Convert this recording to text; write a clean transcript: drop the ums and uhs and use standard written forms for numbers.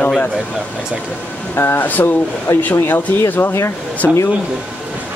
All that. Way. No, exactly. So are you showing LTE as well here? Some new?